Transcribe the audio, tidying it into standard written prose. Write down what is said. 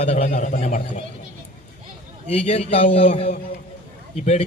ಧನ್ಯವಾದಗಳನ್ನು ಅರ್ಪಣೆ ಮಾಡ್ತೀವಿ. ಈಗೇನು ತಾವು ಈ ಬೇಡಿಕೆ.